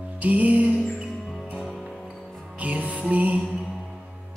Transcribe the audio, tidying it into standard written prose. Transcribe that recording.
Dear, forgive me.